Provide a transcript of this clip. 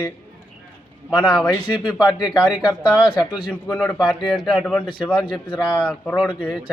మన YCP party కార్యకర్త settle చింపుకున్నాడు party అంటే అటువంటి శివ అని చెప్పి కుర్రోడికి.